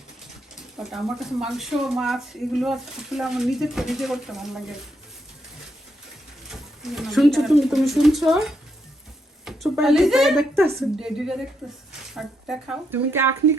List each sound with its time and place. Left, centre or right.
0.8 s speech: centre
6.5 s speech: centre